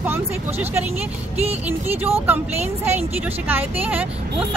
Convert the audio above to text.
Platform से कोशिश करेंगे कि इनकी जो कंप्लेन्स हैं, इनकी जो शिकायतें हैं, वो।